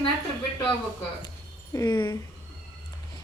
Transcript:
ಹತ್ರ ಬಿಟ್ಟು ಹೋಗ್ಬೇಕು. ಹ್ಞೂ.